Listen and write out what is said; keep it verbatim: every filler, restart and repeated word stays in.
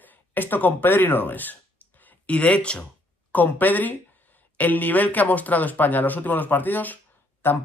Esto con Pedri no lo es. Y de hecho, con Pedri, el nivel que ha mostrado España en los últimos dos partidos tampoco.